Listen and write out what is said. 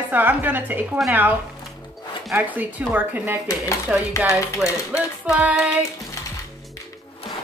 So I'm gonna take one out. Actually, two are connected, and show you guys what it looks like.